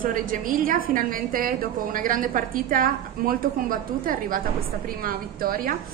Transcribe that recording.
Reggio Emilia, finalmente dopo una grande partita molto combattuta è arrivata questa prima vittoria.